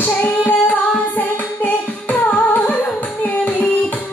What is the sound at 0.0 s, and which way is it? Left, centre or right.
Music, left.